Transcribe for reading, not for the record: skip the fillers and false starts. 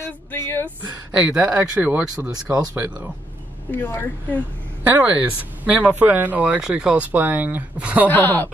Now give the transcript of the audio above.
Is this? Hey, that actually works for this cosplay though. You are. Yeah. Anyways, me and my friend are actually cosplaying from